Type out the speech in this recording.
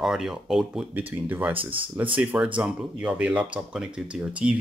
Audio output between devices. Let's say, for example, you have a laptop connected to your TV.